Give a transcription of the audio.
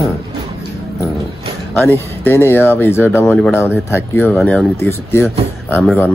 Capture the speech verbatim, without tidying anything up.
अनि त्यही नै हो, अब हिजो डमौलीबाट आउँदाखेरि थाकियो, अनि आउने बित्तिकै सुत्यो। हाम्रो घरमा।